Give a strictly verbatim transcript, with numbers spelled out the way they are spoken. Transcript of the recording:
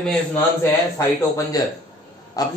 में इस नाम से है साइटोपंजर। अपनी।